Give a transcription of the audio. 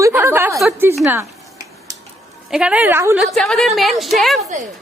তুই কোনো কাজ করছিস না। এখানে রাহুল হচ্ছে আমাদের মেন শেফ।